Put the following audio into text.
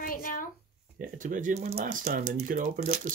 Right now. Yeah, too bad you didn't win last time. Then you could have opened up the